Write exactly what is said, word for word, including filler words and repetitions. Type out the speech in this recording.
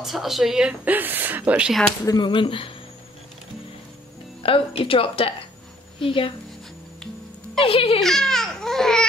I'll show you what she has at the moment. Oh, you've dropped it. Here you go.